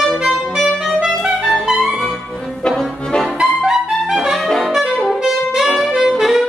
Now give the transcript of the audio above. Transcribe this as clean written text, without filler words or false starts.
(no speech)